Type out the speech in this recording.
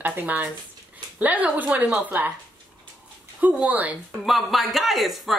I think mine's. Let us know which one is more fly. Who won? My guy is fresh.